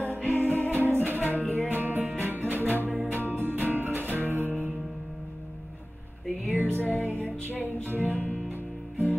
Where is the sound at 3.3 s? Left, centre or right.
Right.